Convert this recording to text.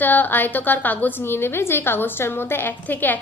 আয়তকার কাগজ নিয়ে নেবে, যে কাগজটার মধ্যে 1 থেকে 1।